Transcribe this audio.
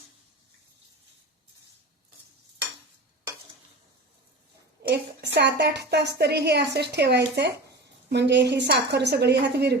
एक 7-8 तास तरी हे असंच ठेवायचंय, म्हणजे ही साखर सगळी ह्यात.